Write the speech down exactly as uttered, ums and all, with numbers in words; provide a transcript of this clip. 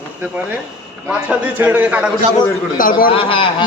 হতে পারে। মাঝখান দিয়ে ছেলেটাকে কাটাকুটি করে বের করে। তারপর।